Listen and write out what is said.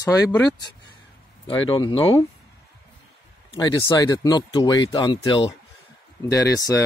Hybrid. I don't know. I decided not to wait until there is a